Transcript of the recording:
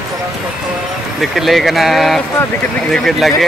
Dikit lagi kena. Dikit lagi. Dikit lagi.